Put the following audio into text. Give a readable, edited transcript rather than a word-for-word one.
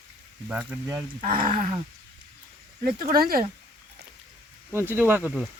भाकर द्या. हा, लय तिकडं ते. कोणची देऊ भाकर तुला?